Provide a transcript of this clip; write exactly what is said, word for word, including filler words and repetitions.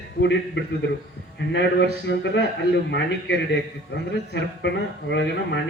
ಕೂಡಿಟ್ ಬಿಡ್ತಿದ್ರು. ಹನ್ನೆರಡು ವರ್ಷ ನಂತರ ಅಲ್ಲಿ ಮಾಣಿಕ್ಯ ರೆಡಿ ಆಗ್ತಿತ್ತು. ಅಂದ್ರೆ ಸರ್ಪನ ಒಳಗನ ಮಾಣಿಕ್ಯ.